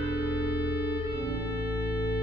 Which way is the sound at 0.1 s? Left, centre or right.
Left.